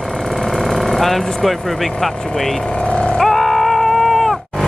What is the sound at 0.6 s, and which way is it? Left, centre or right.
Speech, centre.